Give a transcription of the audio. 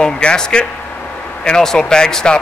Foam gasket, and also a bag stop.